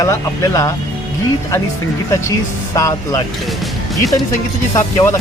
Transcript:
आपल्याला गीत आणि संगीताची साथ लागते. गीत आणि संगीताची साथ केव्हा लागते?